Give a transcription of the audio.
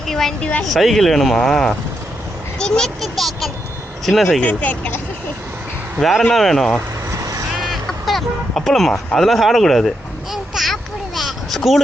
வண்டி வாங்கி. சைக்கிள் வேணுமா? சின்ன சைக்கிள். வேற என்ன வேணும்? அப்பளமா? அதெல்லாம் சாப்பிடக்கூடாது. சாப்பிடுவேன். ஸ்கூலுக்கு.